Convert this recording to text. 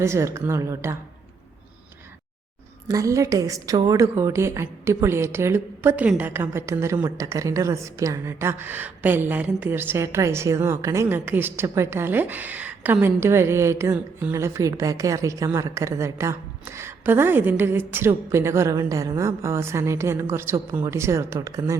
ചേർക്കുന്നുള്ളൂ കേട്ടോ. നല്ല ടേസ്റ്റോട് കൂടി അടിപൊളിയായിട്ട് എളുപ്പത്തിലുണ്ടാക്കാൻ പറ്റുന്നൊരു മുട്ടക്കറീന്റെ റെസിപ്പിയാണ് കേട്ടോ. അപ്പോൾ എല്ലാവരും തീർച്ചയായിട്ടും ട്രൈ ചെയ്ത് നോക്കണേ. നിങ്ങൾക്ക് ഇഷ്ടപ്പെട്ടാൽ കമൻറ്റ് വഴിയായിട്ട് നിങ്ങളെ ഫീഡ്ബാക്ക് അറിയിക്കാൻ മറക്കരുത് കേട്ടോ. അപ്പോൾ അതാ ഇതിന്റെ ഇച്ചിരി ഉപ്പിന്റെ കുറവുണ്ടായിരുന്നു. അപ്പോൾ അവസാനമായിട്ട് ഞാൻ കുറച്ച് ഉപ്പും കൂടി ചേർത്ത് കൊടുക്കുന്നുണ്ട്.